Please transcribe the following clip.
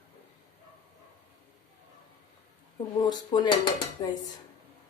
3 spoon ಎಣ್ಣೆ guys.